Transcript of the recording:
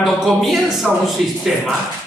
Cuando comienza un sistema,